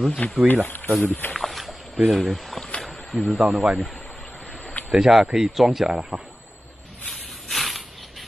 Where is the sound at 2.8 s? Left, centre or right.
Centre.